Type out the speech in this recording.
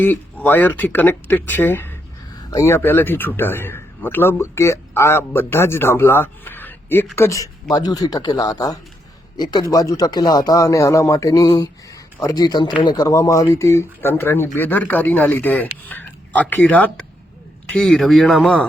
વાયરથી connected છે, અહીંયા પહેલેથી છૂટા છે. મતલબ કે આ બધા જ થાંભલા એક જ બાજુથી ટકેલા હતા, એક જ બાજુ ટકેલા હતા અને આના માટેની અરજી તંત્રને કરવામાં આવી હતી. તંત્રની બેદરકારીના લીધે આખી રાતથી રવિયાણામાં.